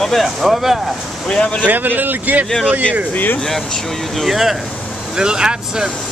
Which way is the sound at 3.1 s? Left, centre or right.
Left.